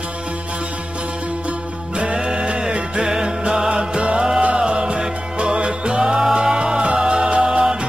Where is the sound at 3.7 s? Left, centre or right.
Right.